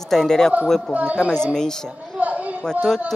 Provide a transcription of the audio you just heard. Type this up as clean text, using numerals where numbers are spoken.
Zitaendelea kuwepo, ni kama zimeisha. Watoto.